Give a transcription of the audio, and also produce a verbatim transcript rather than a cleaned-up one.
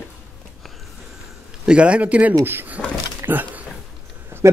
El garaje no tiene luz.